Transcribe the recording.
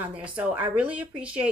On there. So I really appreciate